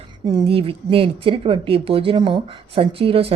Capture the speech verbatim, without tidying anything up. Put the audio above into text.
నీ నేను ఇచ్చినటువంటి భోజనము సంచిలో.